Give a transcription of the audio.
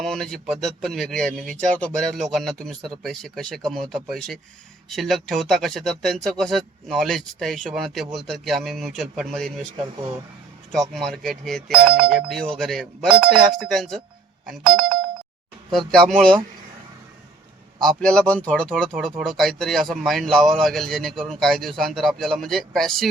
कमवण्याची पद्धत पण वेगळी आहे. मी विचारतो बऱ्याच लोकांना, तुम्ही सर पैसे कसे कमवता, पैसे शिल्लक ठेवता कसे? तर त्यांचं कसं नॉलेज त्या हिशोबानं ते बोलतात की आम्ही म्युच्युअल फंडमध्ये इन्व्हेस्ट करतो, स्टॉक मार्केट हे ते आणि FD वगैरे बरंच काही असते त्यांचं आणखी. तर त्यामुळं आपल्याला पण थोडं थोडं थोडं थोडं काहीतरी असं माइंड लावावं लागेल, जेणेकरून काही दिवसानंतर आपल्याला म्हणजे पॅसिव्ह.